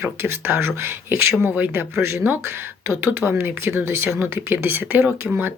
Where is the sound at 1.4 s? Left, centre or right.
Right.